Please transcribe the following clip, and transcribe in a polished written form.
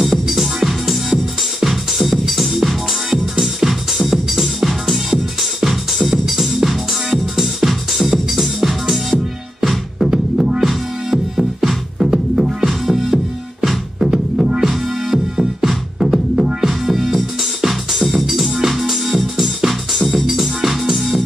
(no speech)